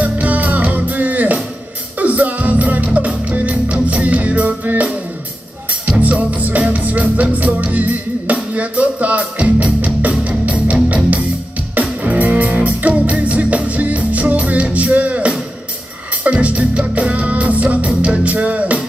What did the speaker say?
Náhody, zázrak labyrintu přírody, co svět světem stojí, je to tak. Koukej si užít, člověče, než ti ta krása uteče.